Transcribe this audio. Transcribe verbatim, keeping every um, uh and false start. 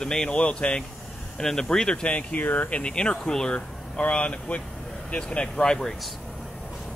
The main oil tank, and then the breather tank here and the intercooler are on a quick disconnect dry breaks.